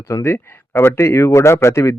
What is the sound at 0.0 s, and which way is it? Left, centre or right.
Speech, left.